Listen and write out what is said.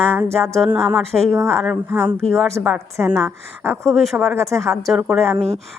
যার জন্য আমার সেই আর ভিউয়ার্স বাড়ছে না। খুবই সবার কাছে হাত জোর করে আমি।